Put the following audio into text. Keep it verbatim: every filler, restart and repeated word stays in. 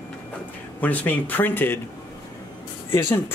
When it's being printed, isn't